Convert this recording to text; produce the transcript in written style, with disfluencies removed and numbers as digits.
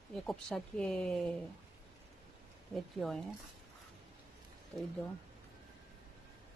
Έκοψα και τέτοιο, το είδο.